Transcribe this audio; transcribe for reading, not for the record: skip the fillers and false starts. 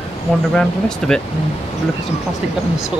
Wander around the rest of it and have a look at some plastic dinosaurs.